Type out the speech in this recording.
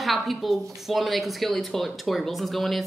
How people formulate, because clearly Torrie Wilson's going in.